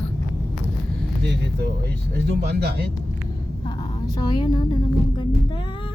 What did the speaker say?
Hindi dito. Ay, doon ba ang dait? Oo. So, ayan o. Tignan mo, ang ganda.